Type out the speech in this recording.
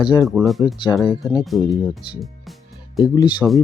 হাজার গোলাপের চারা এখানে তৈরি হচ্ছে। এগুলি সবই।